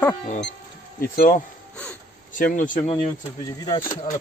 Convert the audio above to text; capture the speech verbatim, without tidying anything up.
No. I co? Ciemno, ciemno, nie wiem, co będzie widać, ale